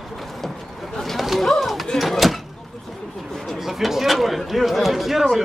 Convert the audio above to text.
Зафиксировали? Зафиксировали?